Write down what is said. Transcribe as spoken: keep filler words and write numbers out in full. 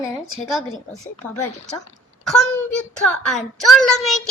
제가 그린 것을 봐봐야겠죠? 컴퓨터 안 쫄라매기.